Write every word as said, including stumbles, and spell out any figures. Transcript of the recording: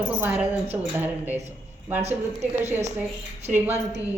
महाराजांचं उदाहरण द्यायचं. माणसं वृत्ती कशी असते? श्रीमंती.